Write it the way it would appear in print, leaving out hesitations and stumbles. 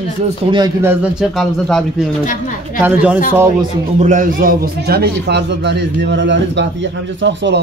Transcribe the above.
Siz tug'ilgan kunlaringiz bilan chin qalbimizdan tabriklaymiz. Rahmat. Tani joningiz sog' bo'lsin, umrlaringiz uzoq bo'lsin. Jamiki farzandlaringiz, nevaralaringiz baxtiga hamisha sog' salomat.